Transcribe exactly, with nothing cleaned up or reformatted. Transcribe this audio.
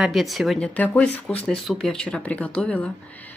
Обед сегодня такой вкусный суп я вчера приготовила.